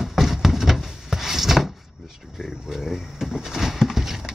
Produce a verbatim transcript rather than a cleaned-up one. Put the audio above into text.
Mister Gateway.